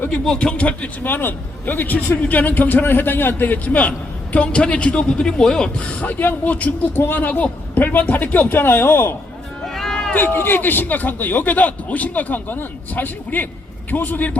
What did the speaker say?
여기 뭐 경찰도 있지만은 여기 질서 유지하는 경찰은 해당이 안 되겠지만 경찰의 지도부들이 뭐예요? 다 그냥 뭐 중국 공안하고 별반 다를 게 없잖아요. 이게 심각한 거예요. 여기다 더 심각한 거는 사실 우리 교수들이.